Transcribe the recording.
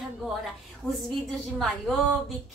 Agora, os vídeos de maiô, biquíni.